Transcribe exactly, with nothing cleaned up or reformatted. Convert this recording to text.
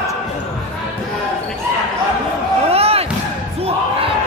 Давай!